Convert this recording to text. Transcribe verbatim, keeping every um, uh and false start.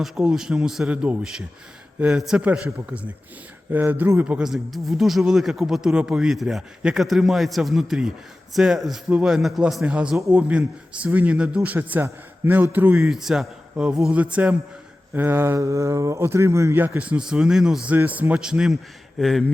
Навколишньому середовищі. Е, Це перший показник. Е, Другий показник: дуже велика кубатура повітря, яка тримається внутрі. Це впливає на класний газообмін, свині не душаться, не отруюються е, вуглецем, е, отримуємо якісну свинину з смачним е,